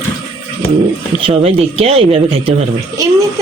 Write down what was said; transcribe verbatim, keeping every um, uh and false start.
সবাই দেখে এইভাবে খাইতে পারবে। এমনিতে।